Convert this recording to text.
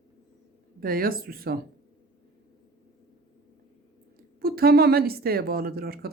Beyaz susam. Bu tamamen isteğe bağlıdır arkadaşlar.